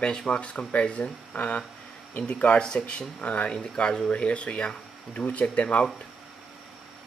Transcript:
Benchmarks comparison in the cards section, in the cards over here. So yeah, do check them out.